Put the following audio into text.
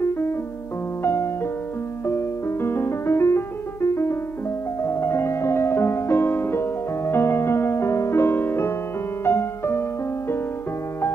(no speech)